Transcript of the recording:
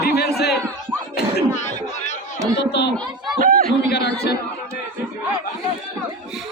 ডিফেন্সে অন্তত ভূমিকা রাখছেন।